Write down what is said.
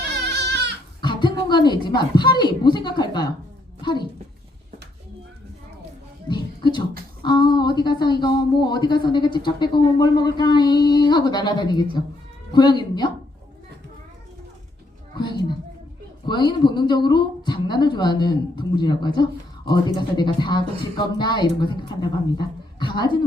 같은 공간에 있지만 파리 뭐 생각할까요? 파리. 네, 그쵸. 아, 어디 가서 이거 뭐 어디 가서 내가 찝쩍대고 뭘 먹을까 하고 날아다니겠죠. 고양이는요? 고양이는 본능적으로 장난을 좋아하는 동물이라고 하죠. 어디 가서 내가 사고 칠 거 없나 이런 거 생각한다고 합니다. 강아지는